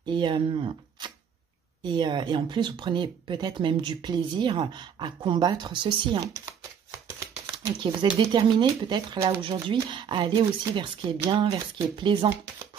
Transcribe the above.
Et en plus, vous prenez peut-être même du plaisir à combattre ceci, hein. Ok, vous êtes déterminé peut-être là aujourd'hui à aller aussi vers ce qui est bien, vers ce qui est plaisant.